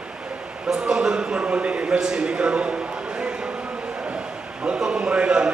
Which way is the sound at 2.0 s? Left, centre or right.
Centre.